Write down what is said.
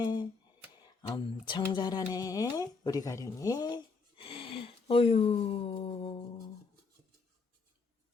엄청 잘하네, 우리 가령이. 어휴.